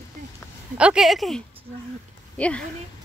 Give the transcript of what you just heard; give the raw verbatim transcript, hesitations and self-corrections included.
Okay, okay. Yeah.